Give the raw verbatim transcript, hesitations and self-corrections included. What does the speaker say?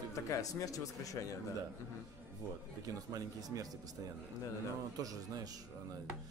Такая смерть и воскрешение, да. Да. Вот. Такие у нас маленькие смерти постоянно. Да-да-да. Но тоже, знаешь, она.